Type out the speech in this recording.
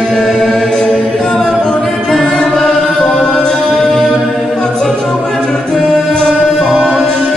California dreaming on such a winter day.